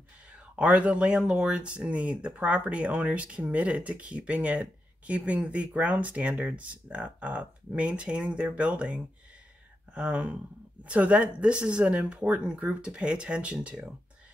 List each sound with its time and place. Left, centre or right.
0.6 s speech: centre